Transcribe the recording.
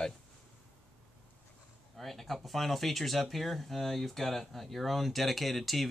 All right, and a couple final features up here. You've got your own dedicated TV.